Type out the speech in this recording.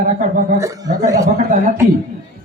રખડતા ભખડતા નથી.